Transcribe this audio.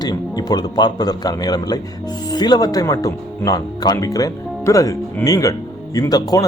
இப்பொழுது பார்ப்பதற்கான நேரமில்லை. சிலவற்றை மட்டும் நான் காண்பிக்கிறேன். பிறகு நீங்கள் இந்த கோண